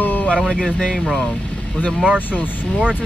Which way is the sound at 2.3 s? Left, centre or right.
Left.